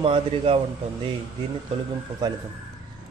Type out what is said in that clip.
మాదిరిగా ఉంటుంది. దీన్ని తొలగింపు ఫలితం.